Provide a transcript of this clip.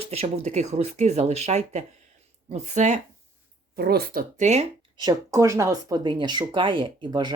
Щоб був такий хрусткий, залишайте. Це просто те, що кожна господиня шукає і бажає.